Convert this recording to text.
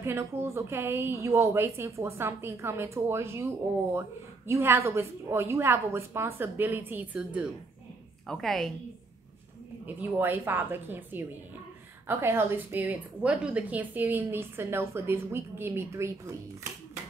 Pentacles, okay? You are waiting for something coming towards you, or you have a responsibility to do. Okay? If you are a father Cancerian. Okay, Holy Spirit, what do the Cancerian needs to know for this week? Give me three, please.